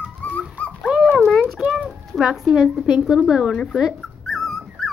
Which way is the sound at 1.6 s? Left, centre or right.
Right.